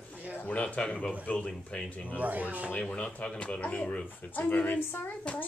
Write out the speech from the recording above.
Yeah. We're not talking about building painting, Right. unfortunately. We're not talking about a new roof. It's a very I mean, I'm sorry, but I